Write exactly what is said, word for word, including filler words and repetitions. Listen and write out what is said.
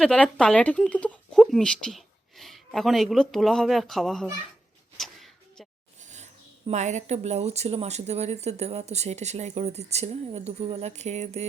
তাহলে তালে আটি কিন্তু খুব মিষ্টি। এখন এগুলো তোলা হবে আর খাওয়া হবে। মায়ের একটা ব্লাউজ ছিল মাসিদের বাড়িতে দেওয়া, তো সেইটা সেলাই করে দিচ্ছিল। এবার দুপুরবেলা খেয়ে দিয়ে।